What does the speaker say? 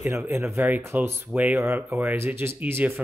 in a very close way, or is it just easier for